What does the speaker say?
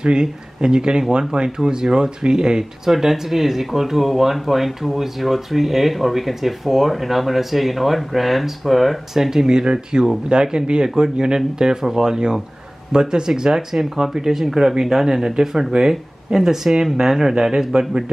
And you're getting 1.2038. So density is equal to 1.2038, or we can say 4, and I'm going to say, you know what, grams per centimeter cube. That can be a good unit there for volume. But this exact same computation could have been done in a different way, in the same manner that is, but with